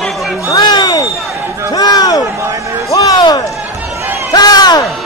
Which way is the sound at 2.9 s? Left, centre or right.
Left.